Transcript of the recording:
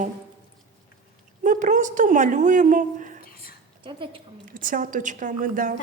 Ми просто малюємо Цяточками. Цяточками, да.